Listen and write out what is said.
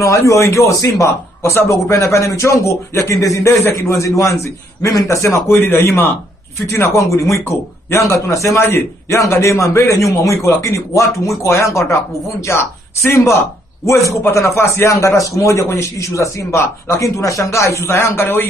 Tunawajua wengi wao Simba kwa sababu ya kupenda pena michongo ya kindezindezi ya kiduanzi duanzi. Mimi nitasema kweli daima, fitina kwangu ni mwiko. Yanga tunasemaje? Yanga daima mbele, nyuma mwiko, lakini watu mwiko wa Yanga wanataka kuvunja. Simba huwezi kupata nafasi Yanga hata siku moja kwenye ishu za Simba, lakini tunashangaa ishu za Yanga leo hii.